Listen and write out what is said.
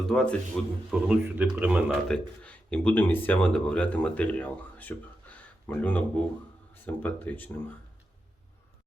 20 поверну сюди приминати. І буду місцями додавати матеріал, щоб малюнок був симпатичним.